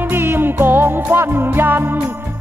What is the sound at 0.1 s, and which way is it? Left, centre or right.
Music, right.